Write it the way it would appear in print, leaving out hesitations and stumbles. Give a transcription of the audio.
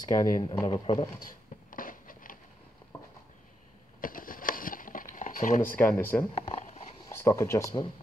Scanning another product. So I'm going to scan this in, stock adjustment.